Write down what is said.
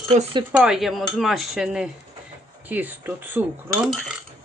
Посипаємо змащене тісто цукром.